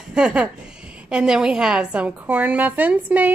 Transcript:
And then we have some corn muffins made.